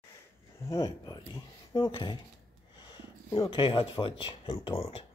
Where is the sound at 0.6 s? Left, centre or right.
Centre.